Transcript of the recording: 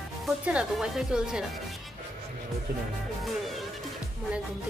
হচ্ছে না তো, ওয়াইফাই চলছে না। হচ্ছে না। মানে ঘুম।